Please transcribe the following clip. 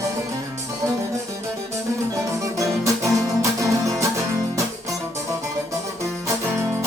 (no speech)